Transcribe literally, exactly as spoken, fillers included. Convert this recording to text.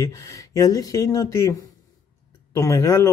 Η αλήθεια είναι ότι το μεγάλο.